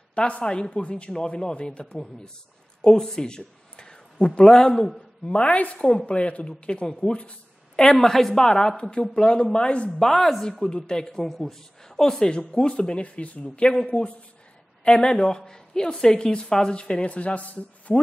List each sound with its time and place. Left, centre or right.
0.1 s speech: left
2.8 s a sound: centre
4.4 s a woman's voice: centre
5.2 s speech: left
5.8 s a woman's voice: centre
9.9 s a woman's voice: centre
10.6 s a woman's voice: centre